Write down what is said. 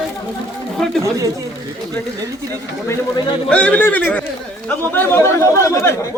Mobile.